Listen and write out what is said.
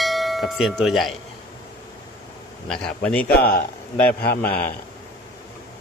กับเซียนตัวใหญ่ นะครับ วันนี้ก็ได้พระมา